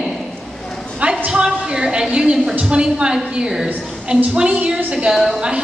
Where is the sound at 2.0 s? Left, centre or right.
Right.